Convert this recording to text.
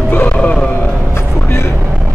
Was? Fuck you.